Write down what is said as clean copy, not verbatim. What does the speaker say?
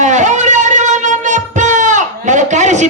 ಅವ್ರ್ಯಾರಿವ ನನ್ನಪ್ಪ? ಮಲಕಾರಿ.